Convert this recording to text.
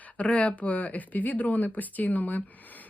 РЕБ, FPV-дрони постійно ми.